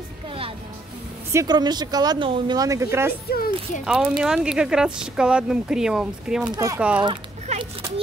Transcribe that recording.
Шоколадного. Все, кроме шоколадного, у Миланы как раз... А у Миланки как раз с шоколадным кремом, с кремом какао.